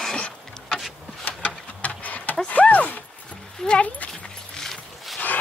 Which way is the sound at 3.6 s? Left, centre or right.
Left.